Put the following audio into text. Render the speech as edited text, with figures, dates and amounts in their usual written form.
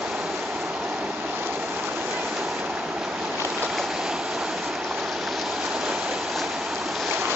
(no speech)